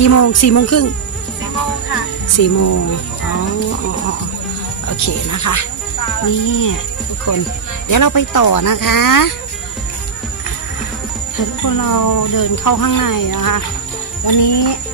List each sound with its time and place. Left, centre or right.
0.0 s speech: left
2.4 s speech: left
4.8 s speech: left
11.3 s jingle bell: left
14.2 s jingle bell: left